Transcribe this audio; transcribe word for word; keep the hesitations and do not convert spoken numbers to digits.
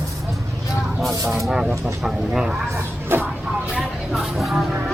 หน้าตาน่ารับประทานมาก